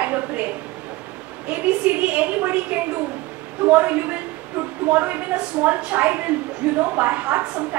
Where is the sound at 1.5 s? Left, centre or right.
Right.